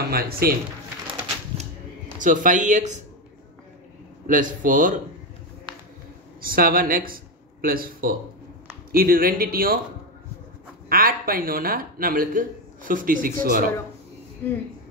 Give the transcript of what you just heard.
Same. So 5x plus 4, 7x plus 4, இது ரெண்டுத்தையும் add பண்ணோன்னா நம்மளுக்கு 56 வரும். ம்.